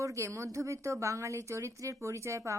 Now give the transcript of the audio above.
বর্গে মধ্যবিত্ত বাঙালি চরিত্রের পরিচয় পাওয়া।